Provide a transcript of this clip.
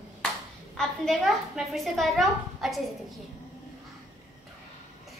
आपने देखा, मैं फिर से कर रहा हूँ, अच्छे से देखिए।